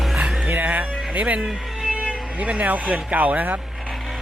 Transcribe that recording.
นี่นะฮะ อันนี้เป็นแนวเขื่อนเก่านะครับ